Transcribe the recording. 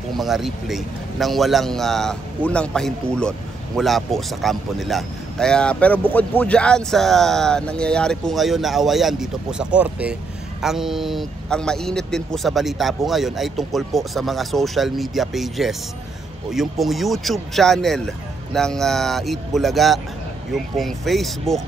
Pong mga replay ng walang unang pahintulot mula po sa kampo nila. Kaya pero bukod po dyan sa nangyayari po ngayon na awayan dito po sa korte, ang mainit din po sa balita po ngayon ay tungkol po sa mga social media pages. O, yung pong YouTube channel ng Eat Bulaga, yung pong Facebook.